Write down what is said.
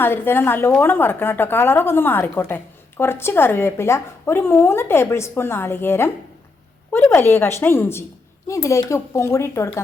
മാതിരി തന്നെ നല്ലോണം വറക്കണം കേട്ടോ. കളറൊക്കെ ഒന്ന് മാറിക്കോട്ടെ. കുറച്ച് കറിവേപ്പില, ഒരു 3 ടേബിൾ സ്പൂൺ നാളികേരം, ഒരു വലിയ കഷ്ണം ഇഞ്ചി. ഇനി ഇതിലേക്ക് ഉപ്പും കൂടി ഇട്ട് കൊടുക്കാം.